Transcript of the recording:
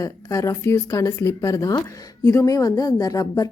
ரஃப்யூஸ்க்கான slipper தான். இதுவுமே வந்து அந்த ரப்பர்.